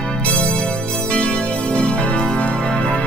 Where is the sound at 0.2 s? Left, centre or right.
Left.